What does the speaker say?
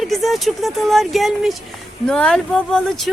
Güzel çikolatalar gelmiş. Noel Babalı.